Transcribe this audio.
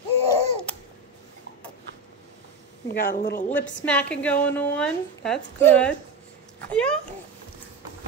We got a little lip smacking going on. That's good. Yeah.